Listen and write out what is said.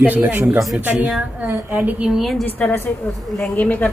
ये सिलेक्शन काफ़ी अच्छी है। कलियां ऐड की हुई हैं जिस तरह से लहंगे में।